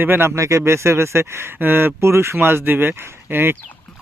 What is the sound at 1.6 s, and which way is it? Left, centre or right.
Speech, right.